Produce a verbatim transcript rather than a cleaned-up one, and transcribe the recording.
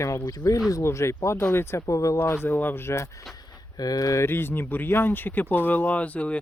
Мабуть, вилізло, вже й падалиця повилазила, вже е, різні бур'янчики повилазили.